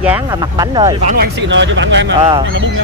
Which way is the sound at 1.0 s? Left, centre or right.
Right.